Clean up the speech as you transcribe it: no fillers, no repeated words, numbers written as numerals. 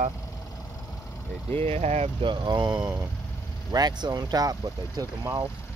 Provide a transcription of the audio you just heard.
It did have the racks on top, but they took them off.